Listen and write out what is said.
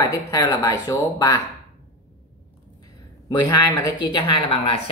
Bài tiếp theo là bài số 3. 12 mà ta chia cho 2 là bằng là.